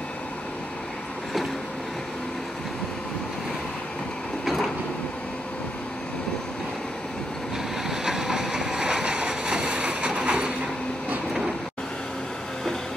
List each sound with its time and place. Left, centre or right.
7.9 s vehicle: centre; by 10.5 s right